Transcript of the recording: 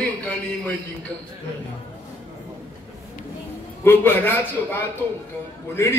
Nǹkan ní ìmọ̀ yìí nǹkan. Gbogbo ẹ̀dá tí ò bá tó nǹkan kò ní rí.